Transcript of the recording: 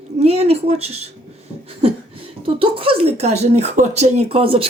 Ні, не хочеш. То козлик каже, не хоче, ні козочка.